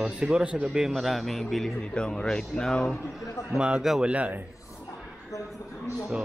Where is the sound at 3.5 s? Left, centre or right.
Centre.